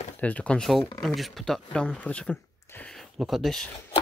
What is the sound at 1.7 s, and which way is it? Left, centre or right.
Speech, centre.